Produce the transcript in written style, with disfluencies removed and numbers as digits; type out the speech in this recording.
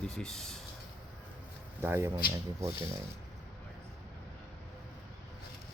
This is Diamond 1949.